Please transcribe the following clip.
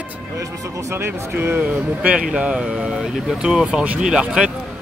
Ouais, je me sens concerné parce que mon père, il est bientôt, enfin en juillet, il est à la retraite.